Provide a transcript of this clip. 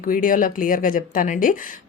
వీడియోలో క్లియర్గా చెప్తానండి.